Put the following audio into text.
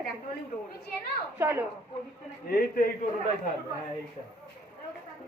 চলো। এই তো এই টোটোটাই থাকবে, হ্যাঁ এইটা।